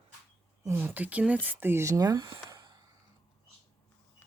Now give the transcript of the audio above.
От, і кінець тижня.